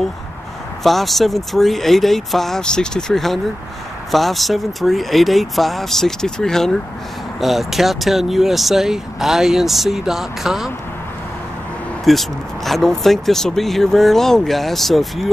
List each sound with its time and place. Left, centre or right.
0.8 s speech: centre
12.0 s speech: centre